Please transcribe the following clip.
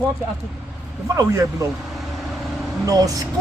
Chłopie, a ty... Wał jebnął. No.